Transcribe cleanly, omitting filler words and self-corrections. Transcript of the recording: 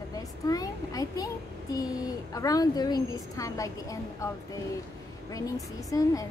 The best time, I think, the around during this time, like the end of the raining season. And